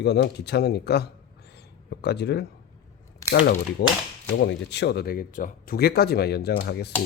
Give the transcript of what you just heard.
이거는 귀찮으니까 여기까지를 잘라버리고 요거는 이제 치워도 되겠죠. 두 개까지만 연장을 하겠습니다.